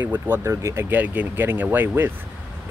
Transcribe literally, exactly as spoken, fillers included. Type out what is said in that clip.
With what they're get, get, getting away with.